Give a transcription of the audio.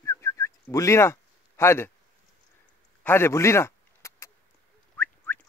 Bullina. Hadi. Hadi Bullina.